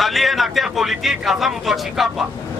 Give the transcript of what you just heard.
Ali un acteur politique, aza moto ya Tshikapa.